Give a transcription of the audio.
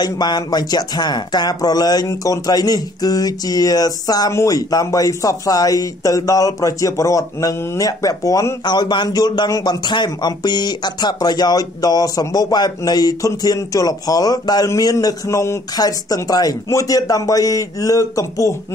ងបានបញ្ជាក់ថា ការប្រឡែងកូនត្រីនេះគឺជាសារមួយដើម្បីផ្សព្វផ្សាយទៅដល់ប្រជាពលរដ្ឋនិងអ្នកពាក់ព័ន្ធឲ្យបានយល់ដឹងបន្ថែមអំពីអត្ថប្រយោជន៍ដ៏សម្បូរបែបនៃធនធានជលផលដែលមាននៅក្នុងខេត្តស្ទឹងត្រែង។ មួយទៀត ដើម្បីលើកកម្ពស់